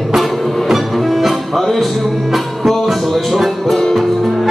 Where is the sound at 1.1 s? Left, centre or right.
Centre.